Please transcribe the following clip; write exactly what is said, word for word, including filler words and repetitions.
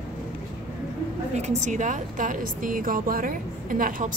You can see that. That is the gallbladder, and that helps.